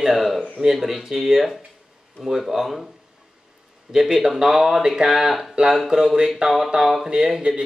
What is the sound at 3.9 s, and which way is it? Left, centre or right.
Speech, centre.